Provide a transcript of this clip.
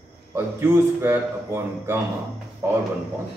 और Q square upon gamma power 1 upon.